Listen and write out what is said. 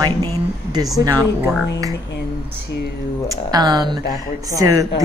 Whitening does not work. Into backward So.